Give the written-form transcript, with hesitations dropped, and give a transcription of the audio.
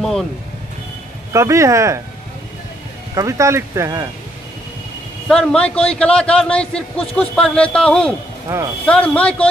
मौन। कवि हैं, कविता लिखते हैं। सर मैं कोई कलाकार नहीं, सिर्फ कुछ कुछ पढ़ लेता हूँ। हाँ। सर मैं कोई।